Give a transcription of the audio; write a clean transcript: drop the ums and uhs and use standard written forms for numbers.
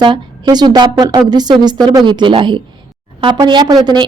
हे सुद्धा आपण अगदी सविस्तर बघितलेलं आहे. आपण या पद्धतीने.